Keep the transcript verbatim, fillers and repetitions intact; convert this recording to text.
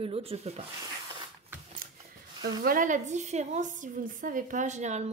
L'autre, je peux pas. Voilà la différence si vous ne savez pas généralement.